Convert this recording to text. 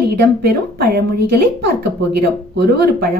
இடம்பெறும் பழமொழிகளை பார்க்க போகிறோம். ஒரு ஒரு பழ